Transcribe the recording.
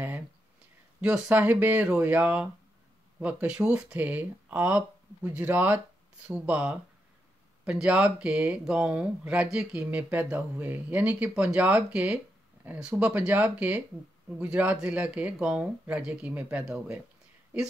है, जो साहिब रोया व कशूफ थे। आप गुजरात सूबा पंजाब के गांव राजेकी में पैदा हुए, यानी कि पंजाब के सूबा पंजाब के गुजरात ज़िला के गांव राजेकी में पैदा हुए। इस।